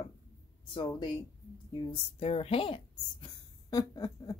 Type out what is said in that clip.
So they use their hands.